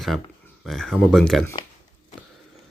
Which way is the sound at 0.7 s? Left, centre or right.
Centre.